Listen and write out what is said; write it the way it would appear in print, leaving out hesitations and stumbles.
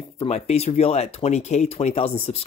For my face reveal at 20K, 20,000 subscribers.